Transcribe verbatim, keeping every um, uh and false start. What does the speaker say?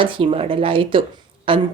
ಮಾಡಲಾಯಿತು.